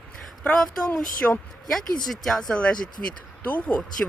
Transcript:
Справа в тому, що якість життя залежить від того, чи